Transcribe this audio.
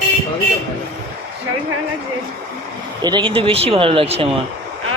সবই ভালো লাগছে। এটা কিন্তু বেশি ভালো লাগছে আমার।